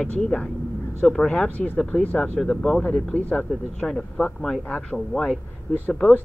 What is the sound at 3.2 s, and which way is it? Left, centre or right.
Speech, left.